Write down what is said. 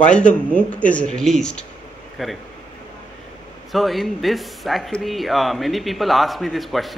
While the MOOC is released? Correct. So in this, actually, many people ask me this question.